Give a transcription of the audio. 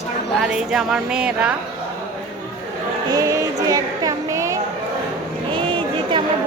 আর এই যে আমার মেয়েরা, এই যে একটা মেয়ে, এই যেটা আমার।